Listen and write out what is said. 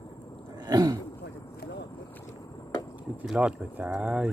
มันสิรอดไปตาย